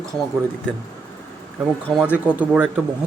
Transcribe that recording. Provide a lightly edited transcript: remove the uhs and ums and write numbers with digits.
ক্ষমা করে দিতেন এবং ক্ষমা যে কত বড় একটা মহৎ।